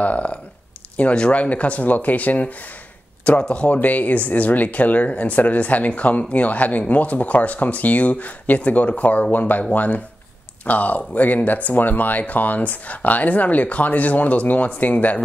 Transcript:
You know, driving the customer's location throughout the whole day is really killer. Instead of just having multiple cars come to you, you have to go to car one by one. Again, that's one of my cons, and it's not really a con, it's just one of those nuanced things that